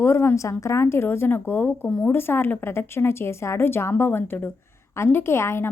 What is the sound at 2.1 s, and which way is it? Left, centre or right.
A woman's voice, left.